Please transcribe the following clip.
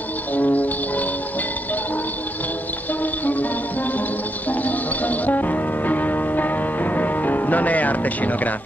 Non è arte scenografica.